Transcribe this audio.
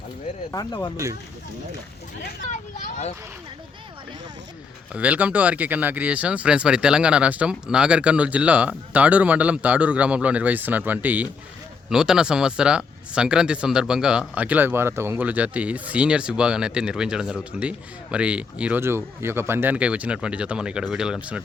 దాంట్లో వాళ్ళు. Welcome to RK Kanna creations. Friends, మరి తెలంగాణ రాష్ట్రం నాగర్ కర్నూలు జిల్లా తాడూరు మండలం తాడూరు గ్రామంలో నిర్వహిస్తున్నటువంటి నూతన సంవత్సర సంక్రాంతి సందర్భంగా అఖిల భారత ఒంగోలు జాతి సీనియర్స్ విభాగాన్ని అయితే నిర్వహించడం జరుగుతుంది. మరి ఈరోజు ఈ యొక్క పంద్యానికై వచ్చినటువంటి జత మన ఇక్కడ వీడియోలో కనిపిస్తున్నటువంటి.